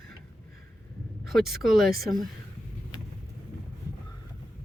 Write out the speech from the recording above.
Хоч з колесами.